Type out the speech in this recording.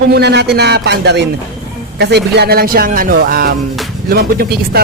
Po muna natin na paandarin. Kasi bigla na lang siyang lumambot yung kickstart.